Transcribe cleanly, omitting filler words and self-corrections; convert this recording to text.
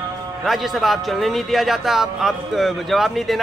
राज्यसभा आप चलने नहीं दिया जाता, आप जवाब नहीं देना।